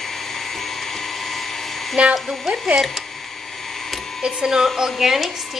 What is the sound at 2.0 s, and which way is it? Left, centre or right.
Speech, right.